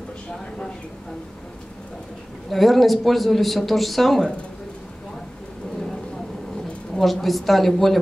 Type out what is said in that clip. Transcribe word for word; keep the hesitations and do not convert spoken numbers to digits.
Наверное, использовали все то же самое. Может быть, стали более